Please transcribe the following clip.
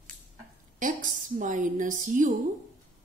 X minus u.